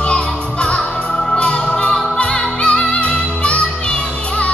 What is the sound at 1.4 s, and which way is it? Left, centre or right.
Music, left.